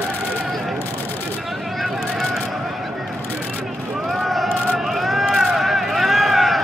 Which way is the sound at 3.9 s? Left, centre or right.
Centre.